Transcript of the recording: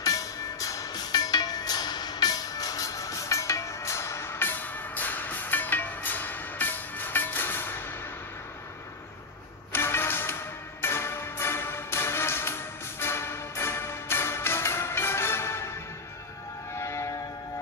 (no speech)